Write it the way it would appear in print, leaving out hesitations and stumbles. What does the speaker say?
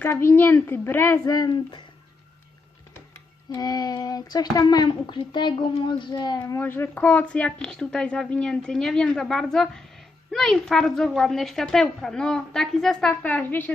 Zawinięty prezent. Coś tam mają ukrytego może koc jakiś tutaj zawinięty, nie wiem za bardzo. No i bardzo ładne światełka. No, taki zestaw teraz wiecie.